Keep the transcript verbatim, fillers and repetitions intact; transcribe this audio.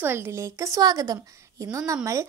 വേൾഡിലേക്ക് സ്വാഗതം. ഇന്നും നമ്മൾ